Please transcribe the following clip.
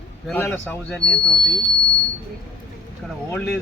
పిల్లల సౌజన్యంతో ఇక్కడ ఓల్డ్.